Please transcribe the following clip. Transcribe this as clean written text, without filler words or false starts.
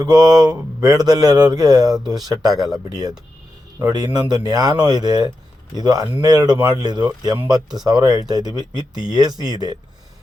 ಯಾರಿಗೋ ಬೇಡದಲ್ಲೇ ಇರೋರಿಗೆ ಅದು ಸೆಟ್ ಆಗಲ್ಲ ಬಿಡಿ ಅದು. ನೋಡಿ, ಇನ್ನೊಂದು ನ್ಯಾನೋ ಇದೆ. ಇದು 12 ಮಾಡಲಿದು, 80,000 ಹೇಳ್ತಾ ಇದ್ದೀವಿ. ವಿತ್ AC ಇದೆ.